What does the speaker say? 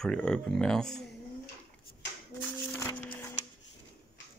Pretty open mouth.